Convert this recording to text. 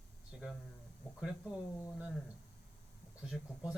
지금 뭐 그래프는 99%